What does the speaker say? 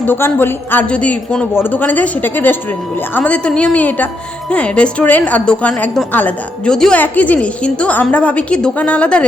দোকান বলি, আর যদি কোনো বড় দোকানে যাই সেটাকে রেস্টুরেন্ট বলি। আমাদের তো নিয়মই এটা, হ্যাঁ, রেস্টুরেন্ট আর দোকান একদম আলাদা, যদিও একই জিনিস, কিন্তু আমরা ভাবি কি দোকান আলাদা।